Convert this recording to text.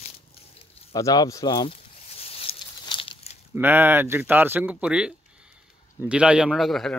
आदाब सलाम। मैं जगतार सिंह पुरी, जिला यमुनानगर, हरियाणा।